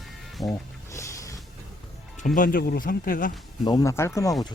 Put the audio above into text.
전반적으로 상태가 너무나 깔끔하고.